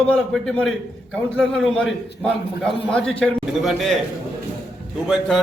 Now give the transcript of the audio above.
పెట్టి మరి కౌన్సిలర్లను మరి మాజీ చైర్మన్. ఎందుకంటే 2/3.